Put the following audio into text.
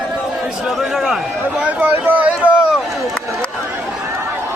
কৃষ্ণ দুই জায়গায়।